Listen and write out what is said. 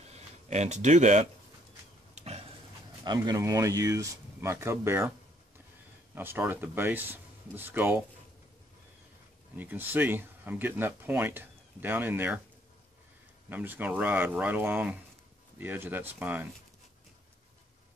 And to do that, I'm going to want to use my Cub Bear. I'll start at the base of the skull, and you can see I'm getting that point down in there, and I'm just going to ride right along the edge of that spine.